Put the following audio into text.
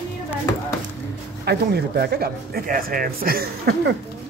I don't need it back. I got big ass hands.